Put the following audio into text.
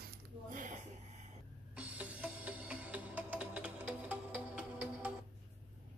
Luonnollisesti.